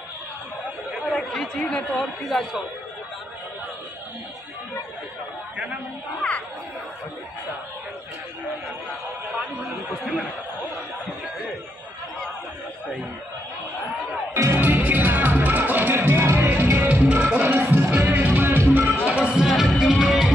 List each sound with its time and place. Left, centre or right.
1.1 s chatter: centre
1.6 s speech: centre
2.0 s speech: centre
14.3 s music: right
14.6 s music: right
16.7 s music: right
17.4 s music: right
19.3 s music: centre